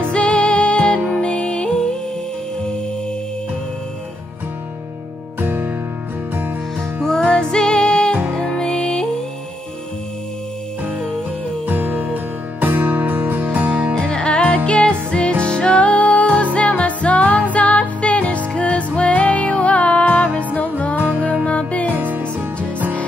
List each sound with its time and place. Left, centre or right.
0.1 s music: left
5.4 s music: right
7.1 s music: centre
10.9 s music: centre
11.6 s music: right
13.9 s music: centre
21.5 s music: left
21.9 s music: right